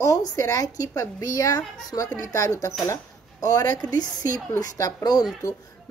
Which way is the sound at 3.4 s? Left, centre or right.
Left.